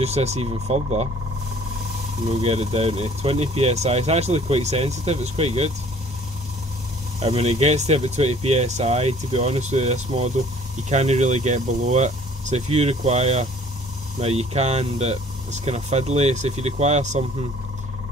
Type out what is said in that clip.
Reduce this even further, and we'll get it down to 20 psi. It's actually quite sensitive, it's quite good. And when it gets to about 20 psi, to be honest with this model, you can't really get below it. So if you require, now you can, but it's kind of fiddly, so if you require something